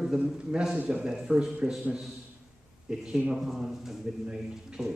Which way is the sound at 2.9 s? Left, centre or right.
Centre.